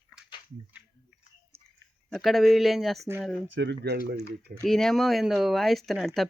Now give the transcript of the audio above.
అక్కడ వీళ్ళు ఏం చేస్తున్నారు? చెరుకు గళ్ళు అవి పెట్టారు. ఈయనేమో ఏందో వాయిస్తున్నాడు.